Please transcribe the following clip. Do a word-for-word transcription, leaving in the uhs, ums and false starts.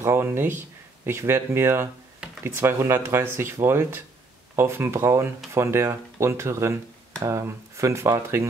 Braun nicht. Ich werde mir die zweihundertdreißig Volt auf dem Braun von der unteren, ähm, fünfadrigen